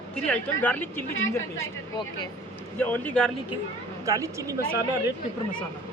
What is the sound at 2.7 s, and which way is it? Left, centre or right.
Speech, centre.